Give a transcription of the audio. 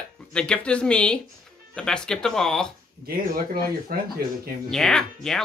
The gift is me. The best gift of all. Gator, look at all your friends here that came to see you. Yeah,